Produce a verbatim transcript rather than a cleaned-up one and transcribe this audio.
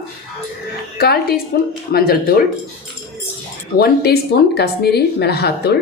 கால் teaspoon மஞ்சள் தூள், one teaspoon Kashmiri மிளகாத்தூள்.